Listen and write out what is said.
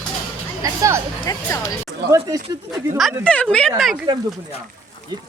That's all. That's all. ಅತ್ತೆ ಮೇರ್ನಾಗ.